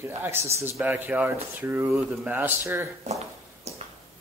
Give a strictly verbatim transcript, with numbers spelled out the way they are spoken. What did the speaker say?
You can access this backyard through the master.